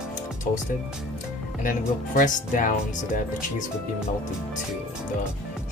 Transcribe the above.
Toasted. And then we'll press down so that the cheese would be melted too. The